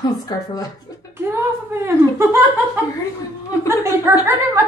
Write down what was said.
Scarred for life. Get off of him. You're hurting my mom. You're hurting my